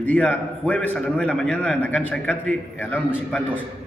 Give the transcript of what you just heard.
El día jueves a las 9 de la mañana en la cancha de Catri, al lado Municipal 2.